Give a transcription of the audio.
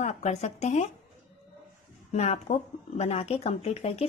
आप कर सकते हैं। मैं आपको बना के कंप्लीट करके।